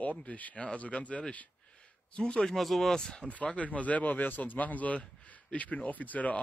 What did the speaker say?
Ordentlich, ja, also ganz ehrlich. Sucht euch mal sowas und fragt euch mal selber, wer es sonst machen soll. Ich bin offizieller.